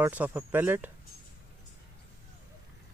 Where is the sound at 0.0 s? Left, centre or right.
Centre.